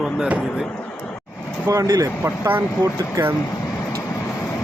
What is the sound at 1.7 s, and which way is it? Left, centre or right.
Speech, right.